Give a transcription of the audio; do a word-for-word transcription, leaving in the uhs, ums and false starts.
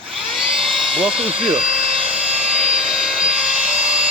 Burası üflüyor.